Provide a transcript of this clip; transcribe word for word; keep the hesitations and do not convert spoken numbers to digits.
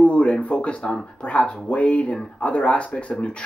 And focused on perhaps weight and other aspects of nutrition.